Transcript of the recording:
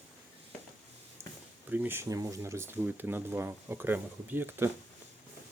Приміщення можна розділити на два окремих об'єкти.